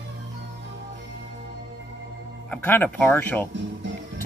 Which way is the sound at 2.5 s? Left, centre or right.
Centre.